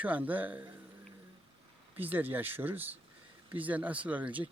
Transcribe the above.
Şu anda bizler yaşıyoruz. Bizden asırlar önce.